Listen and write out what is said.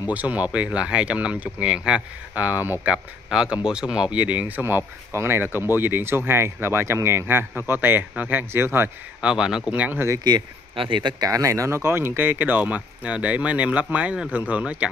Combo số 1 đi là 250.000 ha, một cặp. Đó, combo số 1 dây điện số 1. Còn cái này là combo dây điện số 2 là 300.000 ha. Nó có te, nó khác một xíu thôi. Đó, và nó cũng ngắn hơn cái kia. Đó, thì tất cả này nó có những cái đồ mà để mấy anh em lắp máy, nó thường thường nó chặn.